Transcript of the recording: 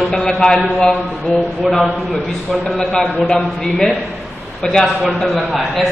Quintal रखा है लोहा, गोडाउन 2 में 20 क्विंटल रखा है, गोडाउन 3 में 50 क्विंटल रखा है।